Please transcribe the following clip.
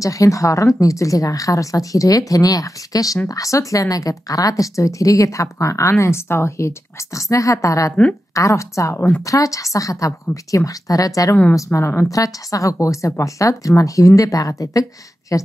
Энэ хооронд нэг зүйлийг анхааруулахад, хэрвээ таны application д асуудал байна гэд гаргаад ирсэн үед тэрийгээ та бүхэн uninstall хийж устгасныхаа дараад нь гар утсаа унтрааж хасаахаа та бүхэн битгий мартаарай. Зарим хүмүүс маань унтрааж хасаагаагүйгээсээ болоод тэр маань хэвэндээ байгаад байдаг. Тэгэхээр.